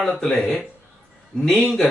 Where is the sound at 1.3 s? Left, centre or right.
Centre.